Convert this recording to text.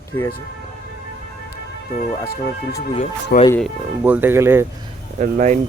ঠিক আছে। তো আজকে আমার তুলসী পুজো, সবাই বলতে গেলে 9।